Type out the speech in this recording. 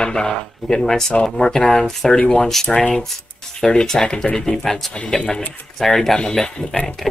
And I'm getting myself, I'm working on 31 strength, 30 attack, and 30 defense so I can get my myth, because I already got my myth in the bank. I